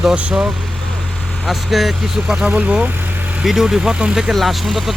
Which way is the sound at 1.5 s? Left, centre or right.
Centre.